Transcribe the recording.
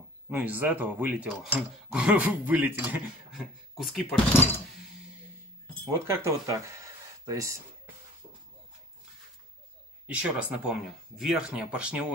Ну, из-за этого вылетели куски поршней. Вот как-то вот так. То есть, еще раз напомню, верхнее поршневое.